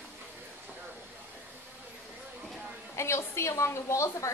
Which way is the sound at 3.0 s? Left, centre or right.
Left.